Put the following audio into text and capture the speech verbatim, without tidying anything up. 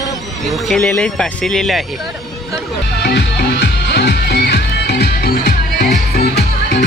भुकेलेले पासिलेले आहे.